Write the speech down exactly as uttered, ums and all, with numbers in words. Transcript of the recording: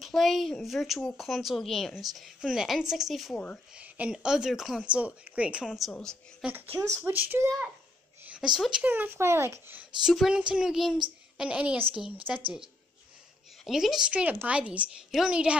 Play Virtual Console games from the N sixty-four and other console great consoles. Like, can the Switch do that? The Switch can only play like Super Nintendo games and N E S games. That's it. And you can just straight up buy these. You don't need to have